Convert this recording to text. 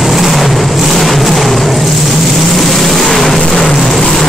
(no speech)